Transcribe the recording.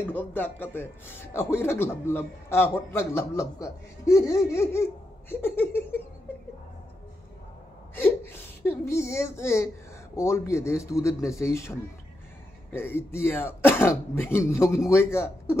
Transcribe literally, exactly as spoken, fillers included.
Nom dak ka te a hoi rang lam lam a hot rang lam lam ka. B S A All B A Student Association itia main nong ngoi ka.